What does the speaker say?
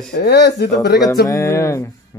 Youtuber kejem.